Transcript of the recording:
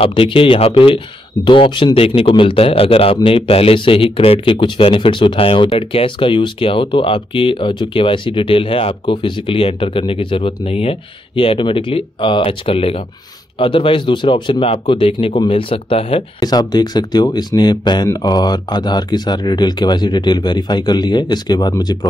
अब देखिए यहाँ पे दो ऑप्शन देखने को मिलता है। अगर आपने पहले से ही क्रेडिट के कुछ बेनिफिट्स उठाए हो, क्रेडिट कैश का यूज़ किया हो, तो आपकी जो KYC detail है आपको फिजिकली एंटर करने की ज़रूरत नहीं है, ये ऑटोमेटिकली मैच कर लेगा। अदरवाइज दूसरे ऑप्शन में आपको देखने को मिल सकता है। इस आप देख सकते हो इसने पैन और आधार की सारी detail, KYC detail verify कर ली है। इसके बाद मुझे।